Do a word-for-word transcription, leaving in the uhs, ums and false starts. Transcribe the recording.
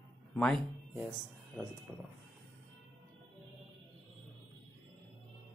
My? Yes, Rajat Verma.